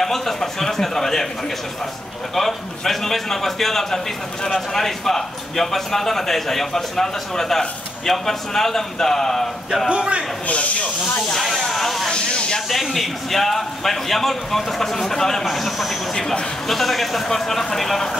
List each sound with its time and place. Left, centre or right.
0.0 s speech: centre
2.3 s a man's voice: centre
9.8 s a man's voice: right
10.4 s speech: left
11.3 s speech: centre
12.1 s hiss: left
12.6 s a man's voice: centre
15.4 s speech: centre
16.1 s a man's voice: centre